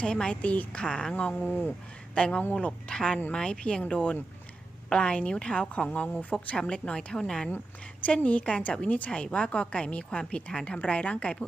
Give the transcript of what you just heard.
ช้ไม้ตีขางองู แต่งองูหลบทันไม้เพียงโดน ปลายนิ้วเท้าของงองูฟกช้ำเล็กน้อยเท่านั้น เช่นนี้การจะวินิจฉัยว่ากอไก่มีความผิดฐานทำร้ายร่างกายผู้